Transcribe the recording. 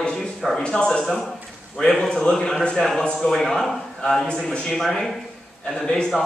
Issues to our retail system. We're able to look and understand what's going on using machine learning, and then based off